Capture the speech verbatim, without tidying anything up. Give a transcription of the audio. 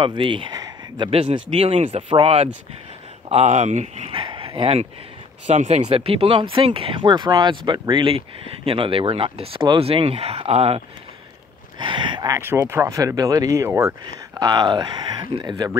Of the, the business dealings, the frauds, um, and some things that people don't think were frauds, but really, you know, they were not disclosing uh, actual profitability or uh, the